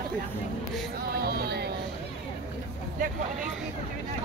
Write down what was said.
Look, what are these people doing now?